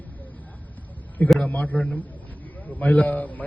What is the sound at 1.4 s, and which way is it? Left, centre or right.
A man's voice, left.